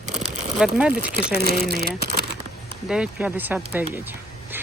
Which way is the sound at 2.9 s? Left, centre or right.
Centre.